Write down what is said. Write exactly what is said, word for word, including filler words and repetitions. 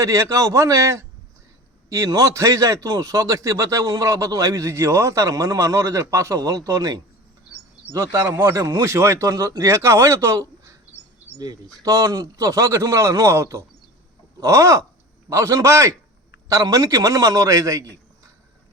એકા ઊભા ને એ ન થઈ જાય, તું સોગઠથી બતાવ્યું ઉમરાળા બતાવું આવી જજે હો. તારા મનમાં ન રહે જાય, પાછો વળતો નહીં. જો તારા મોઢે મૂછ હોય તો, એકા હોય ને તો તો તો સોગઠ ઉમરાળા ન આવતો હો. બાવસનભાઈ, તારા મન કે મનમાં ન રહી જાય ગઈ.